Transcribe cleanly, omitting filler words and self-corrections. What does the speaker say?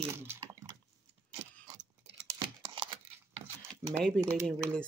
Maybe they didn't really